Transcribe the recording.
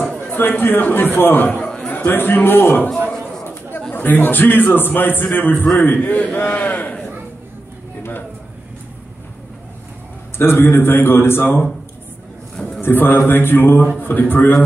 Thank you, Heavenly Father. Thank you, Lord. In Jesus' mighty name we pray. Amen. Amen. Let's begin to thank God this hour. Say, Father, thank you, Lord, for the prayer.